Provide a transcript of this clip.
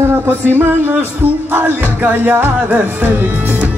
Από της μάνας του άλλη αγκαλιά δεν θέλει.